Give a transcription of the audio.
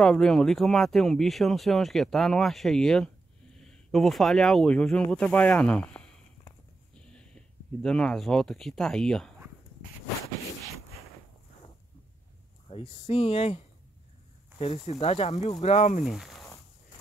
Problema ali que eu matei um bicho, eu não sei onde que tá, não achei ele. Eu vou falhar hoje, hoje eu não vou trabalhar não. E dando umas voltas aqui, tá aí, ó. Aí sim, hein? Felicidade a mil graus, menino.